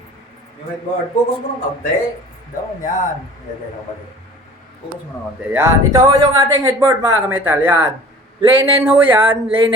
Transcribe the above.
Yung headboard. Focus mo ng kaunti. Down yan. Yan, yan, yan. Focus mo ng kaunti. Yan. Ito ho yung ating headboard, mga kametal. Yan. Linen ho yan. Linen.